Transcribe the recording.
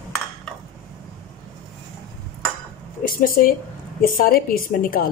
तो इसमें से ये सारे पीस मैं निकाल।